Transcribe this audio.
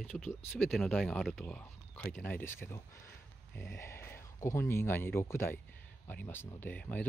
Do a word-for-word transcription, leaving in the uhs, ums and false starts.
ちょっと全ての代があるとは書いてないですけど、えー、ご本人以外にろくだいありますので、まあ、江戸